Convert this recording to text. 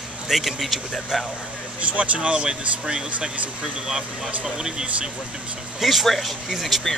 They can beat you with that power. Just watching Holloway this spring, it looks like he's improved a lot from last fall. What have you seen from him so far? He's fresh. He's experienced.